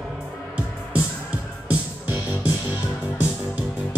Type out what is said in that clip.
(no speech)